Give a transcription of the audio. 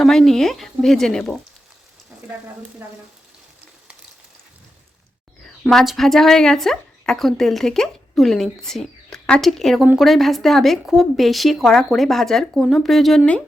সময় নিয়ে ভেজে নেব। মাছ ভাজা হয়ে গেছে, এখন তেল থেকে তুলে নিচ্ছি। আর ঠিক এরকম করেই ভাজতে হবে, খুব বেশি কড়া করে ভাজার কোনো প্রয়োজন নেই।